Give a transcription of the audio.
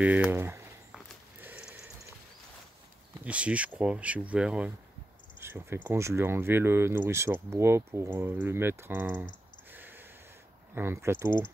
Ici, je crois, j'ai ouvert. Ouais. Parce qu'en fin de compte, je lui ai enlevé le nourrisseur bois pour le mettre un plateau.